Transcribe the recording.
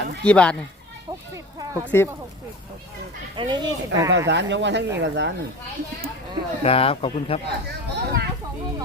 กี่บาทเนี่ย 60ค่ะ 60 อันนี้20 บาท ข้าวสารยกมาทั้งนี้ข้าวสาร ครับ ขอบคุณครับ